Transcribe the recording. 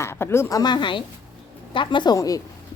ผัดลืมเอามาให้ กลับมาส่งอีก